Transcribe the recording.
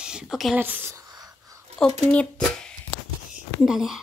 Oke, let's open it. Bentar ya.